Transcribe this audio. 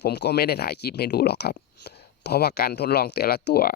ผมก็ไม่ได้ถ่ายคลิปให้ดูหรอกครับ เพราะว่าการทดลองแต่ละตัว